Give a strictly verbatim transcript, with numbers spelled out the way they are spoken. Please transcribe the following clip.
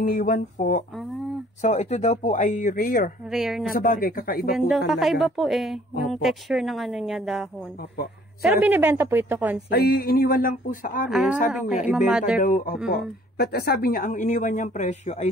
Iniwan po. Ah, So, ito daw po ay rare. Sa Rare na po. bagay, kakaiba Ganda. Po talaga. Kakaiba po eh. Yung Opo. Texture ng ano niya, dahon. Opo. So, Pero binibenta po ito, Konsi. Ay, iniwan lang po sa amin. Sabi Ah, okay. niya, ibenta Ima-mother. daw. Opo. Mm. But uh, sabi niya, ang iniwan niyang presyo ay